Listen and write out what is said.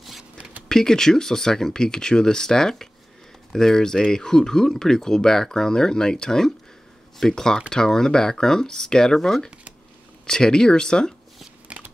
Pikachu, so second Pikachu of this stack. There's a Hoot Hoot, pretty cool background there at nighttime. Big clock tower in the background. Scatterbug. Teddiursa.